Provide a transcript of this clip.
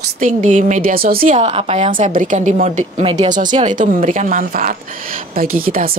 Posting di media sosial, apa yang saya berikan di media sosial itu memberikan manfaat bagi kita semua.